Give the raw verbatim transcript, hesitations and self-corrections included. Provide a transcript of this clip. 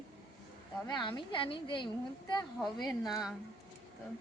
তবে আমি জানি যে এই মুহূর্তে হবে না। তো।